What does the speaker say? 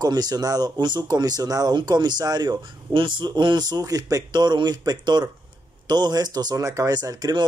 Comisionado, un subcomisionado, un comisario, un subinspector, un inspector. Todos estos son la cabeza del crimen.